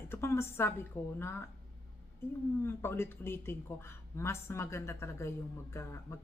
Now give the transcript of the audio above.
Ito pang masasabi ko na yung paulit-ulitin ko, mas maganda talaga yung.